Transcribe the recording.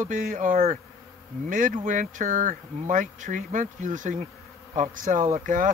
Will be our midwinter mite treatment using oxalic acid.